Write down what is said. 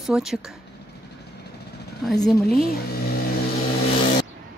Кусочек земли.